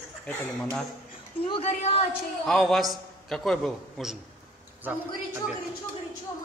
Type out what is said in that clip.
Это лимонад. У него горячее. А у вас какой был ужин? Завтрак, обед? Горячо, горячо, горячо.